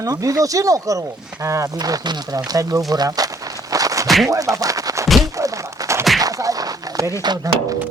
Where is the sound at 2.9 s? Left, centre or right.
Right.